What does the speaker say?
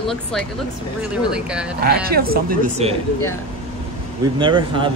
It looks really, really good. I actually have something to say. Yeah. We've never had